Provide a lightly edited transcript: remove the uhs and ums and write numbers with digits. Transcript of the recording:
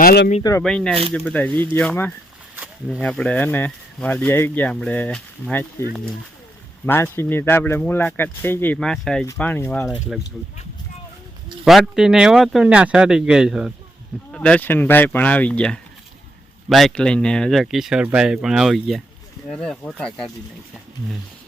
હાલો મિત્રો, બન્યા રહીજો બધા વિડીયોમાં. ને આપણે એને વાડી આવી ગયા. આપણે માસીની તો આપણે મુલાકાત થઈ ગઈ. માસા પાણી વાળે છે લગભગ. પડતી નહીં હોતું ત્યાં સરી ગઈ છો. દર્શનભાઈ પણ આવી ગયા બાઇક લઈને. હજો કિશોરભાઈ પણ આવી ગયા. અરે, હોથા કાઢી નાખ્યા.